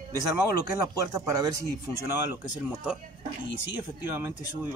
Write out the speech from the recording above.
Desarmamos lo que es la puerta para ver si funcionaba lo que es el motor. Y sí, efectivamente sube.